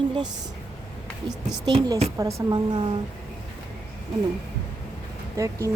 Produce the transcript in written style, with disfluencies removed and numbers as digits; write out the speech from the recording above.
Stainless. Stainless para sa mga ano, 13.